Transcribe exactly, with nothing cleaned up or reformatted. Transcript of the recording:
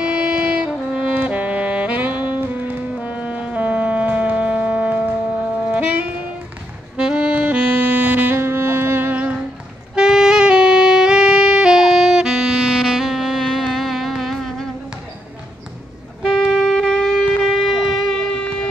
(no speech)